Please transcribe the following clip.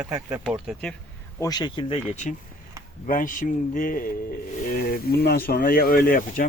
Yatak da portatif. O şekilde geçin. Ben şimdi bundan sonra ya öyle yapacağım.